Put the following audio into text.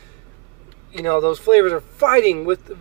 You know, those flavors are fighting with